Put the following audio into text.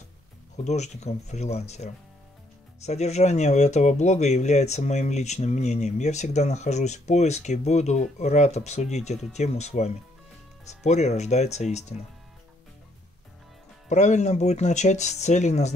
художником-фрилансером. Содержание этого блога является моим личным мнением. Я всегда нахожусь в поиске и буду рад обсудить эту тему с вами. В споре рождается истина. Правильно будет начать с цели.